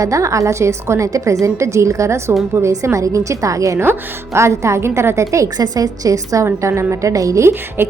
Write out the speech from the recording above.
కదా, అలా చేసుకొని అయితే ప్రజెంట్ జీలకర్ర సోంపు వేసి మరిగించి తాగాను. అది తాగిన తర్వాత అయితే ఎక్సర్సైజ్ చేస్తూ ఉంటాను అనమాట డైలీ.